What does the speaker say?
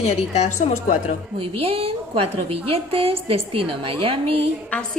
Señorita, somos cuatro. Muy bien, cuatro billetes, destino Miami. Así.